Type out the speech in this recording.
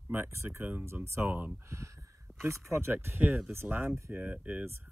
Mexicans, and so on. This project here, this land here, is